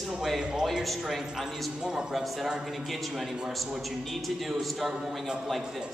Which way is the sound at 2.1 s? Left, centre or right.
Centre.